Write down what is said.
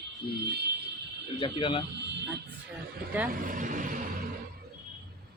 হুম, জাকিরানা। আচ্ছা, এটা?